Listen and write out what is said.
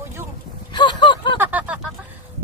Ujung.